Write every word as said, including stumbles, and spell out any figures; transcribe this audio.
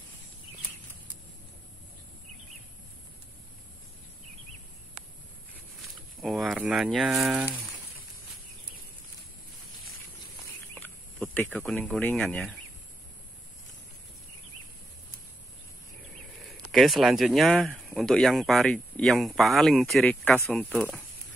Warnanya putih kekuning-kuningan ya. Oke, selanjutnya untuk yang pari, yang paling ciri khas untuk